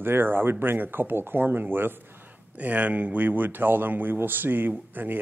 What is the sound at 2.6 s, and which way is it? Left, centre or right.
Speech, right.